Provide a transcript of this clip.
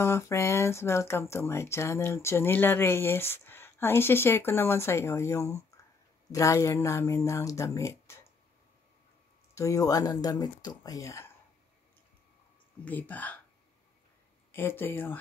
Mga friends, welcome to my channel, Jonila Reyes. Ang isi-share ko naman sa iyo yung dryer namin ng damit. Tuyuan ng damit to, ayan. Diba? Ito yung